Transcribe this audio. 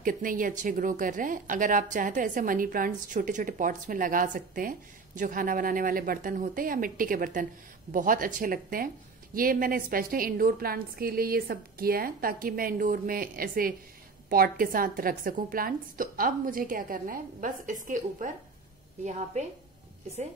कितने ये अच्छे ग्रो कर रहे हैं। अगर आप चाहें तो ऐसे मनी प्लांट्स छोटे छोटे पॉट्स में लगा सकते हैं, जो खाना बनाने वाले बर्तन होते हैं या मिट्टी के बर्तन, बहुत अच्छे लगते हैं। ये मैंने specially indoor plants के लिए ये सब किया है ताकि मैं इंडोर में ऐसे पॉट के साथ रख सकूं प्लांट्स। तो अब मुझे क्या करना है, बस इसके ऊपर यहाँ पे इसे।